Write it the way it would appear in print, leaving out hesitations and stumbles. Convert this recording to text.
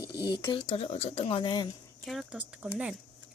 이 캐릭터를 어쨌든 간에 캐릭터 스티커인데.